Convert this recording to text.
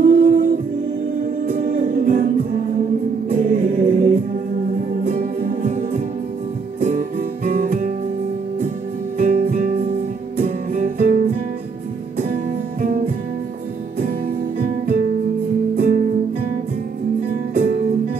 (no speech)